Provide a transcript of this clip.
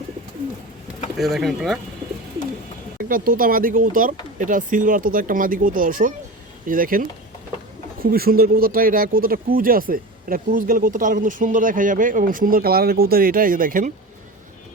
এই দেখেন আপনারা, একটা তোতা মাদি কবুতর, এটা সিলভার তোতা একটা মাদি কবুতর দর্শক। এই যে দেখেন খুবই সুন্দর কবুতরটা। এটা কবুতরটা ক্রুজে আছে, এটা ক্রুজ গেলে কবুতরটা আরো কিন্তু সুন্দর দেখা যাবে এবং সুন্দর কালারের কবুতর এটা। এই যে দেখেন।